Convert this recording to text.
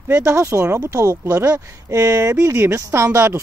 Ve daha sonra bu tavukları bildiğimiz standart